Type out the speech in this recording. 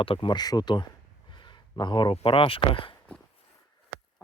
Початок маршруту на гору Парашка.